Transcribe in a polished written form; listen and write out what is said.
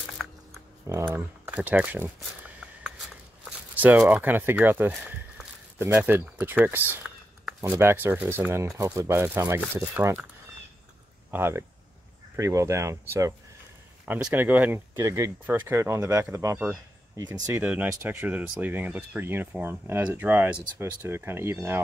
protection. So I'll kind of figure out the method, the tricks on the back surface, and then hopefully by the time I get to the front, I'll have it pretty well down. So I'm just going to go ahead and get a good first coat on the back of the bumper. You can see the nice texture that it's leaving. It looks pretty uniform, and as it dries, it's supposed to kind of even out.